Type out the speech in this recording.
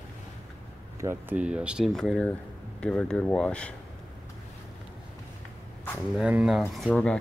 Got the steam cleaner, give it a good wash. And then throw it back.